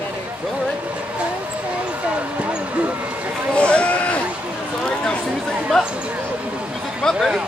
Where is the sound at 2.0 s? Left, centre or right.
Right.